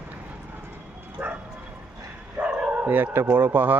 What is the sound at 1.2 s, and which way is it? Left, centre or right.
Speech, right.